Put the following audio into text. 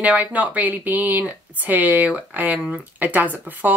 You know, I've not really been to a desert before.